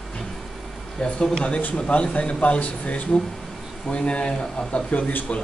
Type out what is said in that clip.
Και αυτό που θα δείξουμε πάλι θα είναι πάλι σε Facebook, που είναι από τα πιο δύσκολα.